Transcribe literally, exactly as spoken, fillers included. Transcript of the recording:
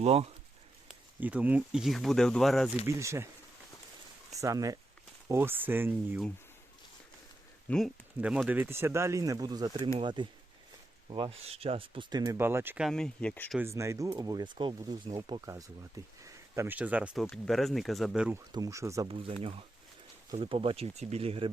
І тому їх буде в два рази більше саме осенню. Ну, йдемо дивитися далі, не буду затримувати ваш час пустими балачками. Як щось знайду, обов'язково буду знову показувати. Там ще зараз того підберезника заберу, тому що забув за нього. Коли побачив ці білі гриби.